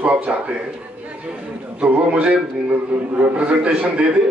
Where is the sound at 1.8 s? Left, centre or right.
Right.